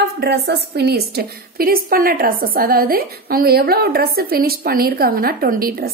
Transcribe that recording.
Of dresses finished, finish பண்ண dresses, அதாவது அவங்க எவ்வளவு ட்ரெஸ் ஃபினிஷ் பண்ணியிருக்காங்கன்னா 20 ட்ரெஸ்.